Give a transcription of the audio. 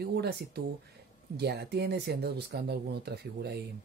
Figura si tú ya la tienes y andas buscando alguna otra figura ahí.